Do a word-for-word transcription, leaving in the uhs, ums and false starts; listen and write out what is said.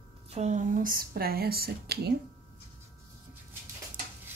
Vamos pra essa aqui.